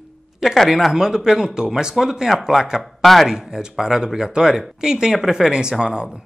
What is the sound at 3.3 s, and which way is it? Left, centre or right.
Speech, centre.